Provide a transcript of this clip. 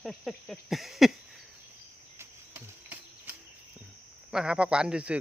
มาหาผักหวานซื่อ